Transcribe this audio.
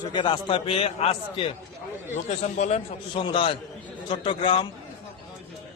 রাস্তা পেয়ে আজকে লোকেশন বলেন। সন্ধ্যায় চট্টগ্রাম।